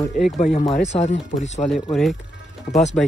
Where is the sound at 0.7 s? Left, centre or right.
Left.